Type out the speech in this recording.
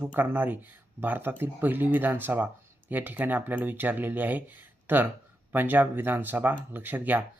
करणारी भारतातील पहिली विधानसभा या ठिकाणी आपल्याला विचारलेली आहे. तर पंजाब विधानसभा, लक्षात घ्या.